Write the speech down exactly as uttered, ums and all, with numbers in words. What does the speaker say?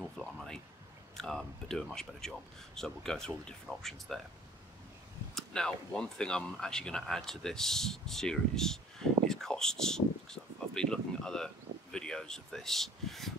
Awful lot of money, um, but do a much better job. So we'll go through all the different options there. Now, one thing I'm actually gonna add to this series is costs, because I've, I've been looking at other videos of this,